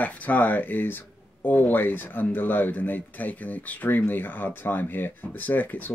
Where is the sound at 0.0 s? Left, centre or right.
Left.